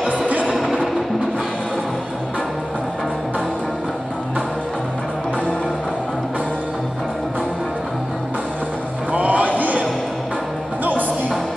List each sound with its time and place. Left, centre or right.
0.3 s music: right
9.1 s music: right
10.8 s music: right